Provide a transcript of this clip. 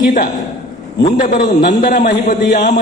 ಮುಂದೆ ಬರೋದು ನಂದನ ಮಹಿಪತಿ.